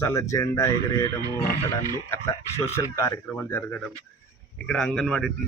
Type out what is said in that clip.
జెండా ఎగరేయడము, అక్కడ అన్ని అట్లా సోషల్ కార్యక్రమాలు జరగడం, ఇక్కడ అంగన్వాడీ.